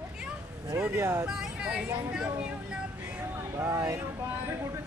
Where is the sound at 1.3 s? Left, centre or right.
Centre.